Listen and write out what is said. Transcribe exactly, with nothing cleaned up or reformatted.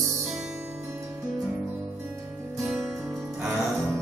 And